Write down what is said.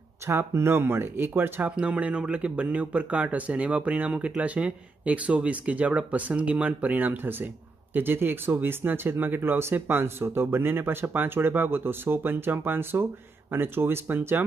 છાપ ન મળે. એકવાર છાપ ન મળે એનો મતલબ કે બંને ઉપર કાટ હશે અને એવા પરિણામો કેટલા છે? 120, કે જે આપણા પસંદગીમાન પરિણામ થશે, કે જેથી 120ના છેદમાં કેટલું આવશે? 500. તો બંનેને પાછા 5 વડે ભાગો તો 100 પંચામ 500 અને 24 પંચામ.